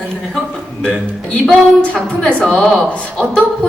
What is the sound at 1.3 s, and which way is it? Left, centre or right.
A woman's voice, centre.